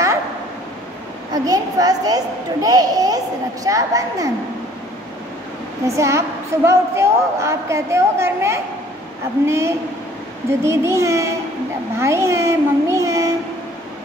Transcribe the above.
Again first is today is Raksha Bandhan. जैसे आप सुबह उठते हो, आप कहते हो घर में अपने जो दीदी हैं, भाई हैं, मम्मी हैं।